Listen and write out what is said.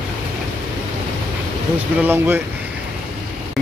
It's been a long way.